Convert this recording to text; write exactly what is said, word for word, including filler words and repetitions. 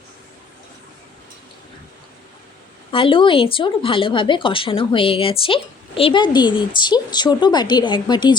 আলু ও এঁচোড় ভালোভাবে কষানো হয়ে গেছে। এবার দিয়ে দিচ্ছি ছোটো বাটির এক বাটি।